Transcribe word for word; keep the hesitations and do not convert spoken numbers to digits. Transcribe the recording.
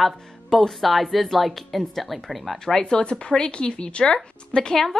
Both sizes like instantly pretty much, right? So it's a pretty key feature. The Canva